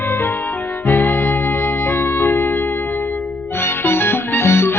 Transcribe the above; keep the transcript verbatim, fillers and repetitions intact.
(no speech)